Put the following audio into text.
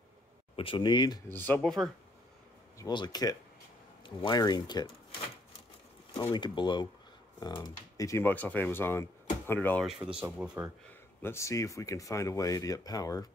What you'll need is a subwoofer, as well as a kit, a wiring kit. I'll link it below. 18 bucks off Amazon, $100 for the subwoofer. Let's see if we can find a way to get power.